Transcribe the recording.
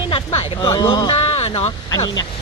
นัดหมายกันก่อนล่วงหน้าเนาะ อันนี้ไง